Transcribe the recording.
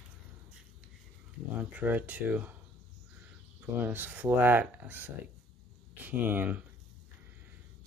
I'm gonna try to put it as flat as I can.